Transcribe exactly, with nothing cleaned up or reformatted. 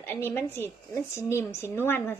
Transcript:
อันนี้มันสิมันสินิ่มสินวลว่า